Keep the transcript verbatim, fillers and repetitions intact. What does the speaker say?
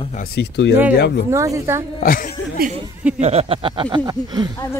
Así estuviera el diablo. No, así está.